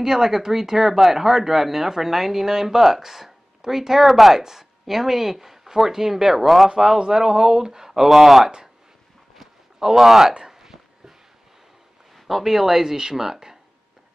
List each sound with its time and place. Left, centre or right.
0.0 s speech: centre
4.4 s speech: centre
7.1 s speech: right
8.1 s speech: centre
9.9 s speech: centre
10.4 s a sound: centre
12.3 s speech: centre